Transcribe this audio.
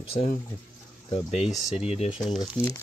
Gibson, the Bay City Edition rookie.